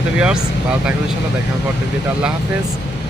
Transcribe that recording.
Viewers, ভালো থাকবেন ইনশাআল্লাহ, দেখা হবে পরবর্তী ভিডিওতে। আল্লাহ হাফেজ।